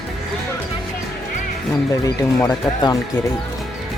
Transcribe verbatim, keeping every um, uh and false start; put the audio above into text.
நம்ம வீட்டு முடக்கத்தான் கீரை.